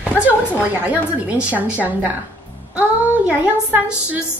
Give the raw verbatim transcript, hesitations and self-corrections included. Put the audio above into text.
而且为什么雅漾这里面香香的啊？哦，雅漾三十。